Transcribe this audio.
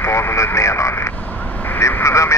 Pouso 269. Livre cruzando.